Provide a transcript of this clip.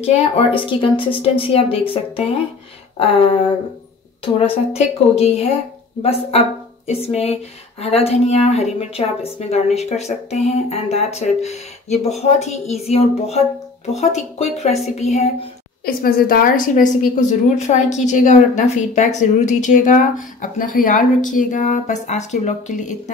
है और इसकी कंसिस्टेंसी आप देख सकते हैं, थोड़ा सा थिक हो गई है। बस अब इसमें हरा धनिया, हरी मिर्च आप इसमें गार्निश कर सकते हैं and that's it. ये बहुत ही इजी और बहुत बहुत ही क्विक रेसिपी है। इस मज़ेदार सी रेसिपी को ज़रूर ट्राई कीजिएगा और अपना फीडबैक ज़रूर दीजिएगा। अपना ख्याल रखिएगा। बस आज के व्लॉग के लिए इतना।